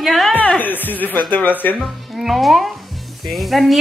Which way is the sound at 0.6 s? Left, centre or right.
Left.